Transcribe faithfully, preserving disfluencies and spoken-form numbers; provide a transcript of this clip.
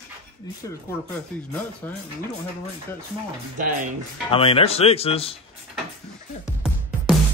You said a quarter past these nuts, ain't we don't have a wrench that small. Dang. I mean, they're sixes.